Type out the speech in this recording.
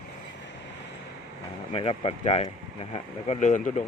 นะฮะไม่รับปัจจัยนะฮะแล้วก็เดินธุดงค์